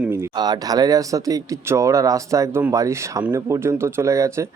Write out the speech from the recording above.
Minute. আর ঢালাই রাস্তাতে একটি চওড়া রাস্তা একদম বাড়ির সামনে পর্যন্ত চলে গেছে।